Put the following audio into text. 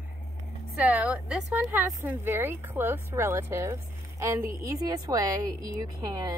So this one has some very close relatives, and the easiest way you can